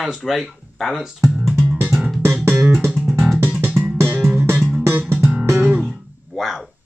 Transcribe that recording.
Sounds great, balanced. Wow.